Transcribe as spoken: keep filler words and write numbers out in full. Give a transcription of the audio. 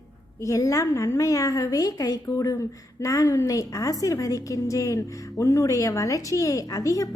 எல்லாம் நன்மையாகவே கைகூடும். நான் உன்னை ஆசிர்வதிக்கின்றேன். உன்னுடைய வளர்ச்சியை அதிக.